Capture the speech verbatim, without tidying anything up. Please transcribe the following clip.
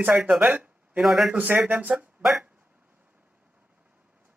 Inside the well in order to save themselves, but.